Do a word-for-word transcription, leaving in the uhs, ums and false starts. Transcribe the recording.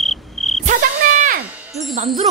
사장님! 여기 만들어.